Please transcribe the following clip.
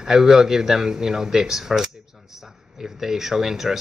I will give them, you know, dips, first dips on stuff if they show interest.